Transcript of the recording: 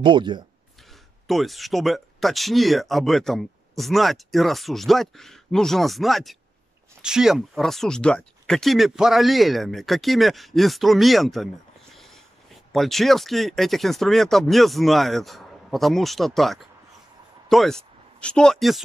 Боге. То есть, чтобы точнее об этом знать и рассуждать, нужно знать, чем рассуждать, какими параллелями, какими инструментами. Пальчевский этих инструментов не знает, потому что так. То есть, что Иисус